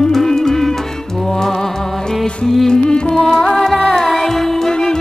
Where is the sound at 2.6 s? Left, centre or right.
Left.